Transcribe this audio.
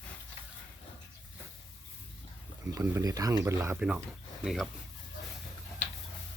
เพิ่นเฮ็ดฮังเพิ่นล่ะครับพี่น้อง นี่ครับ